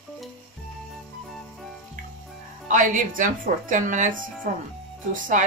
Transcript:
I leave them for 10 minutes from two sides.